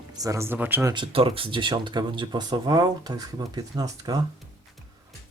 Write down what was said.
Zaraz zobaczymy, czy Torx 10 będzie pasował. To jest chyba 15.